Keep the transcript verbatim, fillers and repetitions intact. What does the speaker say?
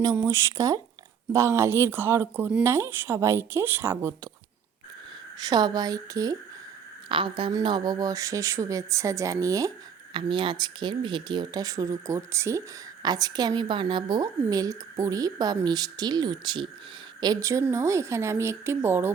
নমস্কার, বাঙালির ঘরকন্যায় সবাইকে স্বাগত। সবাইকে আগাম নববর্ষের শুভেচ্ছা জানিয়ে আমি আজকের ভিডিওটা শুরু করছি। আজকে আমি বানাবো মিল্ক পুরি বা মিষ্টি লুচি। এর জন্য এখানে আমি একটি বড়